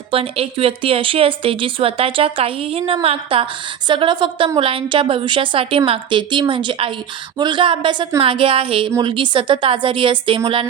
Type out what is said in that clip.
पण एक व्यक्ती अशी असते जी स्वतःच्या काहीही न मागता सगळं फक्त मुलांच्या भविष्यासाठी मागते, ती म्हणजे आई. मुलगा अभ्यासात मागे आहे, मुलगी सतत आजारी असते, मुलांना.